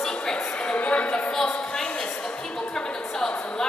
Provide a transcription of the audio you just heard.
Secrets, in the warmth of false kindness, the people cover themselves in lies.